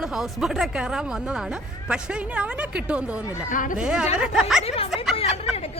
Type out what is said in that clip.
House ബോട്ടെ കയറാൻ വന്നതാണ്. പക്ഷെ ഇനി അവനെ കിട്ടുമെന്ന് തോന്നുന്നില്ല. ദേ.